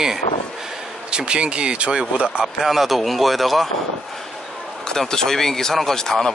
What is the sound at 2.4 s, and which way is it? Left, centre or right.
Speech, centre.